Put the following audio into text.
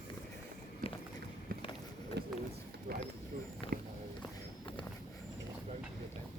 I was always driving through.